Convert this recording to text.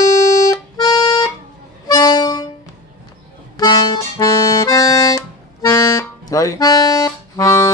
Ahí.